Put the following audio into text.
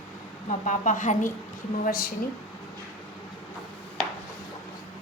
మా పాప హనీ హిమవర్షిని.